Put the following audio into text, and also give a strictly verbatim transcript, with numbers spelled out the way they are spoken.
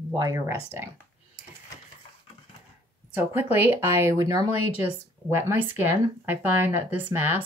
while you're resting. So quickly, I would normally just wet my skin. I find that this mask